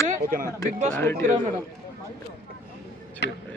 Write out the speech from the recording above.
ಓಕೆನಾ? Big boss ಹೋಗ್ತೀರಾ madam?